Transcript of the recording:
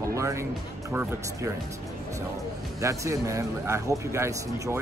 A learning curve experience. So that's it, man. I hope you guys enjoy.